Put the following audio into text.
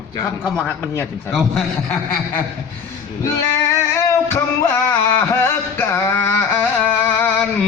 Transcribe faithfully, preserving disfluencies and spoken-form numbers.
คำคำว่าฮักมันเฮียจิมสัน ก็ว่า แล้วคำว่าฮักกัน